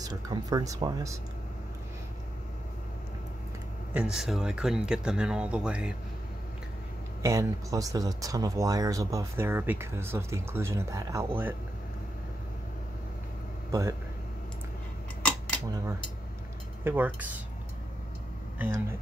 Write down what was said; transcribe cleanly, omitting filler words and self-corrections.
Circumference-wise. And so I couldn't get them in all the way. And plus there's a ton of wires above there because of the inclusion of that outlet. But whatever. It works. And